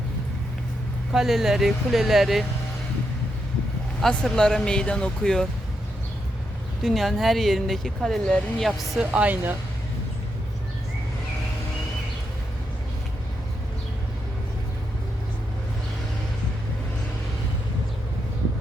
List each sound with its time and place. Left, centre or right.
1.1 s speech: centre
4.1 s speech: centre
6.8 s speech: centre
9.0 s speech: centre